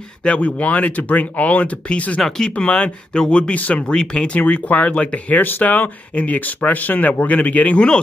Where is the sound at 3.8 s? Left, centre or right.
Left.